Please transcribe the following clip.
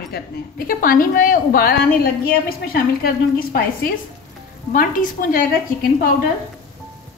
करते हैं। देखिए पानी में उबाल आने लग गया। अब इसमें शामिल कर दूंगी स्पाइसेस। 1 टीस्पून जाएगा चिकन पाउडर।